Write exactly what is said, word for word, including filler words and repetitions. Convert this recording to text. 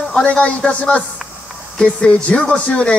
お願いいたします。結成じゅうごしゅうねん。